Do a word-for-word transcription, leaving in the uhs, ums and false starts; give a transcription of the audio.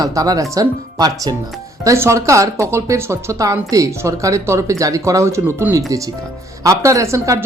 তারা রেশন পাচ্ছেন না। তাই সরকার প্রকল্পের স্বচ্ছতা আনতে সরকারের তরফে জারি করা হয়েছে নতুন নির্দেশিকা। আপনার রেশন কার্ড।